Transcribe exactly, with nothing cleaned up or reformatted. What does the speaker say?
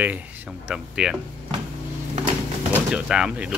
Trong tầm tiền bốn triệu tám thì đủ.